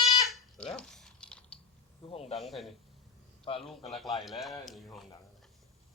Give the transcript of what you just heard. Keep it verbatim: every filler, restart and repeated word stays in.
แล้ว คือห้องดังแท้นี่ ป้าลุงก็ลักไล่แล้วนี่ห้องดัง.